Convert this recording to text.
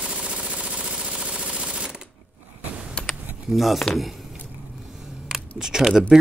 Nothing. Let's try the bigger.